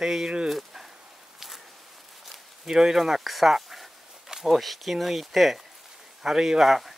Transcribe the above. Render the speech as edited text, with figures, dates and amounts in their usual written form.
ているいろいろな草を引き抜いて、あるいは